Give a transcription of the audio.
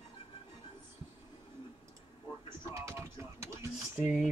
Steve.